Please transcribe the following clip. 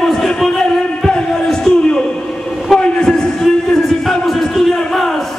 Tenemos que ponerle empeño al estudio. Hoy necesitamos estudiar más.